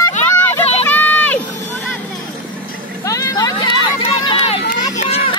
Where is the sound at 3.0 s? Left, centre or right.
Centre.